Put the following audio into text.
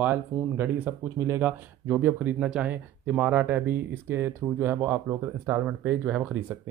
Mobile phone, घड़ी सब कुछ मिलेगा, जो भी आप ख़रीदना चाहें। तिमारा टैबी इसके थ्रू जो है वो आप लोग इंस्टॉलमेंट पे जो है वो ख़रीद सकते हैं।